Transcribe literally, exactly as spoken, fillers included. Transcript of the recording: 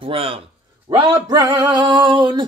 Brown. Rob Brown!